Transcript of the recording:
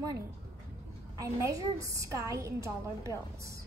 Money. I measured sky in dollar bills.